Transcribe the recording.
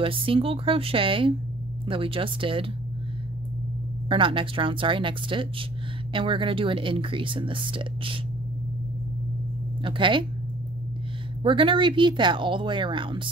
A single crochet that we just did, or not next round, sorry, next stitch, and we're going to do an increase in this stitch. Okay, we're going to repeat that all the way around.